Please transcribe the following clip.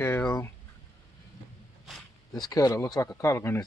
Kale. This kale that looks like a collard green is